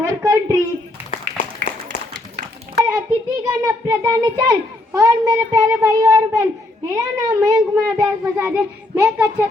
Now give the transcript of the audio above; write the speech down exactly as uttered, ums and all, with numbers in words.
Our country. अतिथिगण, प्रधानाचार्य और मेरे प्यारे भाई और बहन, मेरा नाम मयंक कुमार व्यास प्रसाद है। मैं कक्षा।